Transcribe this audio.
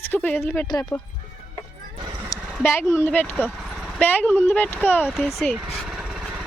తీసుకుపోయి వదిలిపెట్టరాపో. బ్యాగ్ ముందు పెట్టుకో, బ్యాగ్ ముందు పెట్టుకో తీసి.